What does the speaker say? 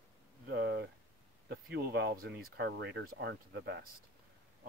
The fuel valves in these carburetors aren't the best.